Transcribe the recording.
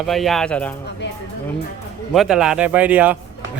ใบยาซะนะ เมื่อตลาดได้ใบเดียว